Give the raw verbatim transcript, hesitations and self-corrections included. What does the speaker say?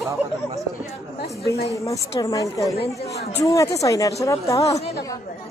Master mind त होइन, जुङ्गा चाहिँ छैन रहेछ र त।